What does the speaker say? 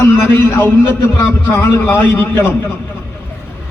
നിലയിൽ ഔന്നത്യം പ്രാപിച്ച ആളുകളായിരിക്കണം.